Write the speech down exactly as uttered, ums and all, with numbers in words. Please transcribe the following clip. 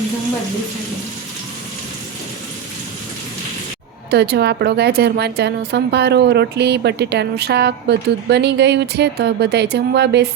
જમવા જ બેસાડીએ. તો જો આપણો ગાજર મરચાંનો સંભારો, રોટલી, બટેટાનું શાક બધું જ બની ગયું છે. તો બધાય જમવા બેસ.